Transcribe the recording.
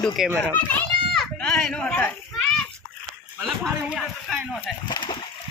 Camera. કાંઈ ન થાય, ભલે પાણી ઉડે તો કાંઈ ન થાય.